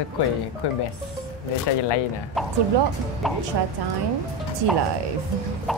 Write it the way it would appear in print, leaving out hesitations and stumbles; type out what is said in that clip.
Kuih best. Dia macam yang lain lah. Cool Block, Chatime, Tealive.